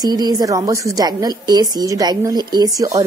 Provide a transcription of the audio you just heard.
CD is the rhombus whose diagonal AC, जो diagonal है AC और